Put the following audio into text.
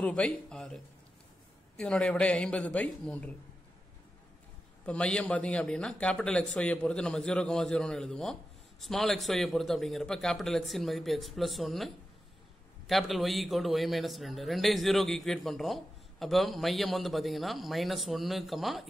100/6. இதனுடைய விடை 50/3. இப்போ மையம் பார்த்தீங்க அப்படின்னா கேபிட்டல் எக்ஸ் ஒய்யை பொறுத்து நம்ம 0, 0ன்னு எழுதுவோம். ஸ்மால் எக்ஸ் ஒய்யை பொறுத்து அப்படிங்கிறப்ப கேபிட்டல் எக்ஸின் மதிப்பு X plus 1, capital Y equal to y minus 2. ரெண்டையும் ஜீரோக்கு ஈக்குவேட் பண்ணுறோம். அப்போ மையம் வந்து பார்த்தீங்கன்னா -1,